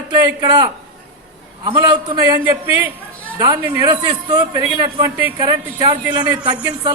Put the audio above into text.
ఇక్కడ అమలవుతున్నాయని చెప్పి దాన్ని నిరసిస్తూ పెరిగినటువంటి కరెంటు ఛార్జీలని తగ్గించాలి.